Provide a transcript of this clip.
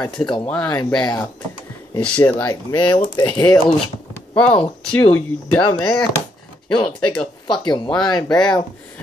I took a wine bath and shit. Like, man, what the hell's wrong with you, you dumbass? You don't take a fucking wine bath.